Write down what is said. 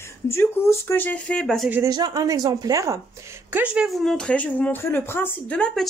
Du coup, ce que j'ai fait, c'est que j'ai déjà un exemplaire que je vais vous montrer. Je vais vous montrer le principe de ma petite.